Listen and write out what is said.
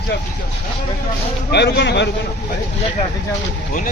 भाई रुको ना, भाई रुको ना।